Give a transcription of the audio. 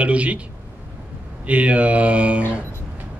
Logique. Et